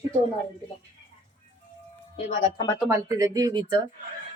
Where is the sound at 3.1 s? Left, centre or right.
Centre.